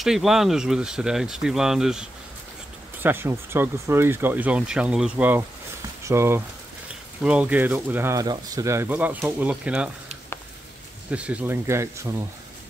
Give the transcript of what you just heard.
Steve Landers with us today, and Steve Landers, professional photographer, he's got his own channel as well. So we're all geared up with the hard hats today, but that's what we're looking at. This is Lingate Tunnel.